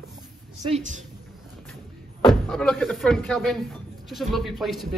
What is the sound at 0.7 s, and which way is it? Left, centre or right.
Speech, right.